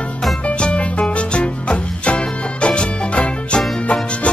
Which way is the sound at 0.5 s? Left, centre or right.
Left.